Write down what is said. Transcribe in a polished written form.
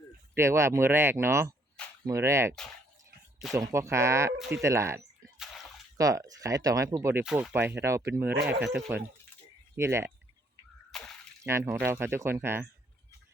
เรียกว่ามือแรกเนาะ มือแรก ไปส่งพ่อค้าที่ตลาด ก็ขายต่อให้ผู้บริโภคไป เราเป็นมือแรกค่ะทุกคน นี่แหละ งานของเราค่ะทุกคนค่ะ